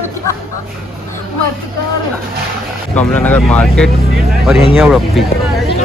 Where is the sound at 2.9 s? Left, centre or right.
Centre.